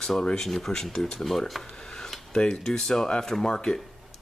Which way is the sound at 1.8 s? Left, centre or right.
Centre.